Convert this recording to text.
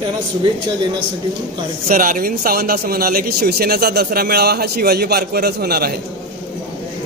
त्यांना शुभेच्छा देण्यासाठी म्हणून कार्यक्रम. सर, अरविंद सावंत असं म्हणाले की शिवसेनेचा दसरा मेळावा हा शिवाजी पार्कवरच होणार आहे.